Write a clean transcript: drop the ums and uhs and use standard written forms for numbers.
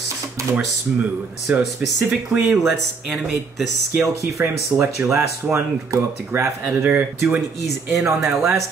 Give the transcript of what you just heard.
more smooth. So specifically, let's animate the scale keyframe. Select your last one, go up to graph editor, do an ease in on that last